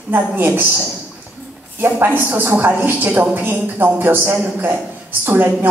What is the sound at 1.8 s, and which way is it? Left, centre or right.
A woman's voice, right.